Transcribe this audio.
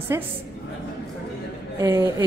Francés.